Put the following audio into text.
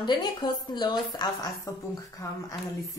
Den ihr kostenlos auf astro.com analysiert.